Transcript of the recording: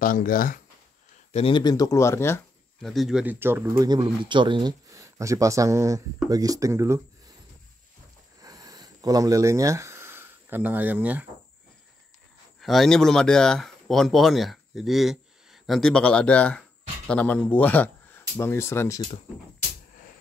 Tangga. Dan ini pintu keluarnya. Nanti juga dicor dulu, ini belum dicor ini. Masih pasang bagisting dulu. Kolam lelenya, kandang ayamnya. Nah, ini belum ada pohon-pohon ya. Jadi nanti bakal ada tanaman buah Bang Yusran di situ.